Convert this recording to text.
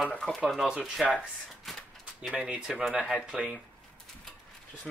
A couple of nozzle checks. You may need to run a head clean. Just